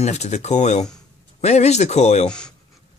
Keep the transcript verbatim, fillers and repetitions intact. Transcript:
Left of the coil. Where is the coil?